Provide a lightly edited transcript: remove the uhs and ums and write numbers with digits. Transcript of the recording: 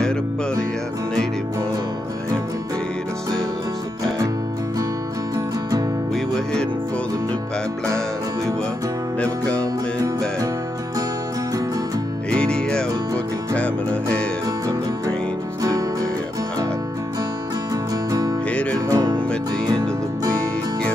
Had a buddy out in 81, and we made ourselves a pack. We were heading for the new pipeline, and we were never coming back. 80 hours working time and a half, but LaGrange was too damn hot. Headed home at the end of the week, and